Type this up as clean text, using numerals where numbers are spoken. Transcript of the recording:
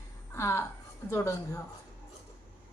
जोडून घेऊ.